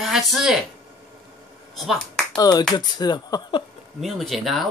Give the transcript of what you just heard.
还吃哎，好棒！饿就吃了吗？没那么简单。